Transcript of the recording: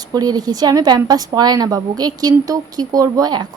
পরিয়ে রেখেছি। আমি প্যাম্পাস পরাই না বাবুকে, কিন্তু কি করব এখন।